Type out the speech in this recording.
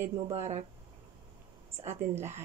Eid Mubarak sa atin lahat.